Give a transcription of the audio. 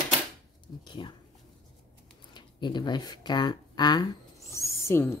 Aqui, ó. Ele vai ficar assim.